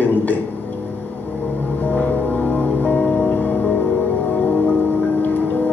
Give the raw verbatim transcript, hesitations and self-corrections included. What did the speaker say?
ఉంటే.